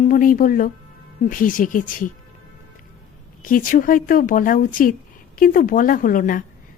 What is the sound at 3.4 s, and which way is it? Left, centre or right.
Speech, left.